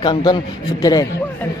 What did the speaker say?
كنظن في الدراري.